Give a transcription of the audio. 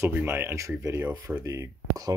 This will be my entry video for the Clone